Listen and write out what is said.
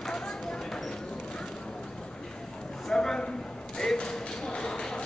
7, 8.